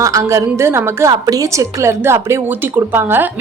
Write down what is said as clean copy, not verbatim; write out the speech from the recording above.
அங்கேருந்து நமக்கு அப்படியே செக்ல இருந்து அப்படியே ஊற்றி கொடுப்பாங்க.